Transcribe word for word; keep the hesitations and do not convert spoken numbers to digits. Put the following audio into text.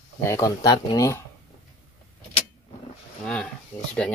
Saya kontak ini. Nah, ini sudah.